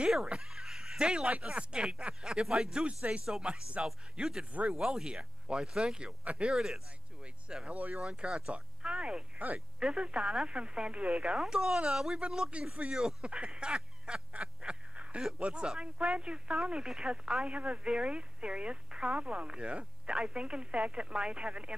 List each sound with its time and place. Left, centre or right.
0.1 s a sound: centre
1.4 s speech: right
3.8 s speech: centre
7.6 s speech: right
9.4 s speech: right
9.8 s speech: centre
11.4 s speech: centre